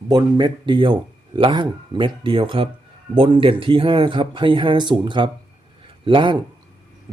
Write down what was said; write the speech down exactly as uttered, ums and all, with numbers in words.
บนเม็ดเดียว ล่างเม็ดเดียวครับ บนเด่นที่ ห้า ครับ ให้ ห้าสิบ ครับ ล่าง